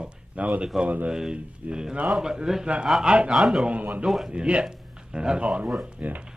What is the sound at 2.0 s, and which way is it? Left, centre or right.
Speech, centre.